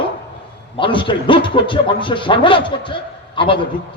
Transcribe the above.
মানুষকে লুট করছে, মানুষের সর্বনাশ করছে, আমাদের রুখতে।